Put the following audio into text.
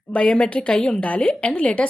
Biometric అయ్యి ఉండాలి. And latest.